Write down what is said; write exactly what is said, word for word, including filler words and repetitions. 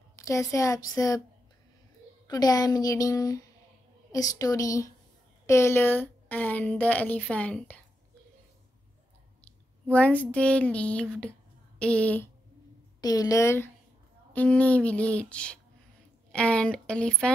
कैसे आप सब? Today I am reading a story, Tailor and the Elephant. Once there lived a tailor in a village and elephant.